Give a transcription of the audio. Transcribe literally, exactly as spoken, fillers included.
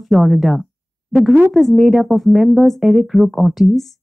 Florida. The group is made up of members Eric Rook Ortiz,